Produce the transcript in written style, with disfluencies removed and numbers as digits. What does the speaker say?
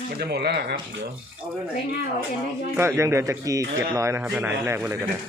มันจะหมดแล้วล่ะครับ เดี๋ยว แบงค์500เอ็นได้ย่อย ก็ยังเหลือจากกี700นะครับทนายแลกไปเลยก็ได้